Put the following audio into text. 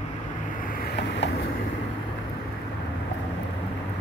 (no speech)